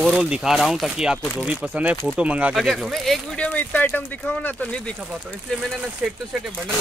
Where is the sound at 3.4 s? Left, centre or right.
Centre.